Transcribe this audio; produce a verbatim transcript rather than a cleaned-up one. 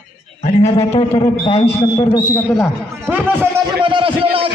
आणि हा जातो परत बावीस नंबर जशी घातलेला पूर्ण संघाची मदार असलेला.